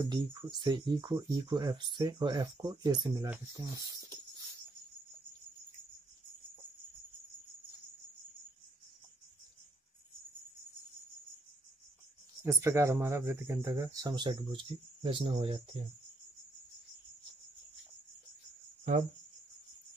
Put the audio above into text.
D से ई को, ई को एफ से और एफ को ए से मिला देते हैं। इस प्रकार हमारा वृत्त के अंतर्गत समषट्भुज की रचना हो जाती है। अब।